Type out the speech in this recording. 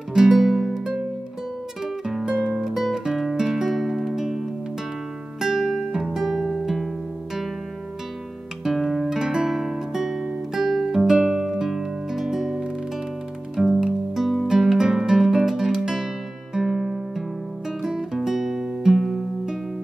(no speech)